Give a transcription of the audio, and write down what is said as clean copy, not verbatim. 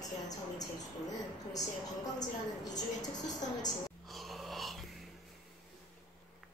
귀한 섬인 제주도는 동시에 관광지라는 이중의 특수성을 지닌.